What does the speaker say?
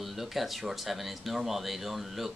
Look at short saphenous. It's normal they don't look.